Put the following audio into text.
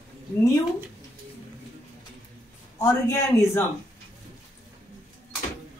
New organism.